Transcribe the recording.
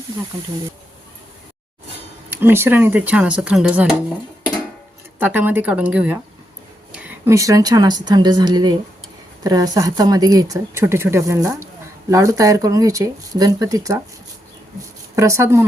झाकण ठेवून देऊ. मिश्रण इथे छान असं थंड झालेलं आहे. ताटामध्ये काढून घेऊया. मिश्रण छान असं थंड झालेलं आहे. तर असं हातामध्ये घ्यायचं, छोटे छोटे आपल्याला लाडू तयार करून घ्यायचे गणपतीचा प्रसाद म्हणून.